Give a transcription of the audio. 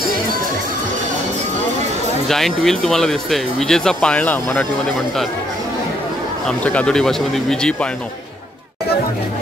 Giant wheel तुम्हाला दिसतंय, विजेचा पाळणा मराठीमध्ये म्हणतात, आमच्या कातोडी भाषेमध्ये विजी पाळणो.